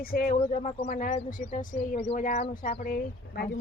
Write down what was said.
છે ઓલું તો અમારા કોમાં નળદનું ખેતર છે, એ જોવા જવાનું છે આપણે બાજુ.